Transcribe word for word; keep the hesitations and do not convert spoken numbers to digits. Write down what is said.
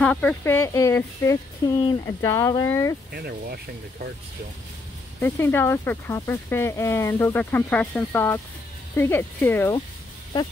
Copper Fit is fifteen dollars. And they're washing the cart still. fifteen dollars for Copper Fit, and those are compression socks. So you get two. That's